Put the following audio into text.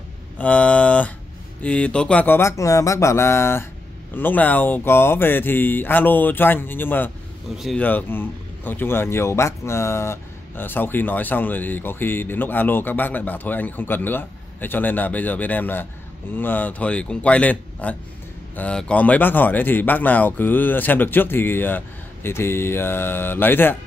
Thì tối qua có bác bảo là lúc nào có về thì alo cho anh, nhưng mà bây giờ nói chung là nhiều bác sau khi nói xong rồi thì có khi đến lúc alo các bác lại bảo thôi anh không cần nữa. Thế cho nên là bây giờ bên em là cũng thôi thì cũng quay lên. Đấy. Có mấy bác hỏi đấy thì bác nào cứ xem được trước thì lấy thôi ạ.